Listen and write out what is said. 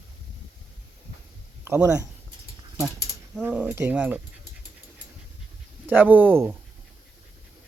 ขอมือหน่อย มาโอ้เก่งมากลูก จาบู